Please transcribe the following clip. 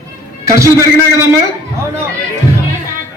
ఖర్చులు పెరిగినాయి కదమ్మా.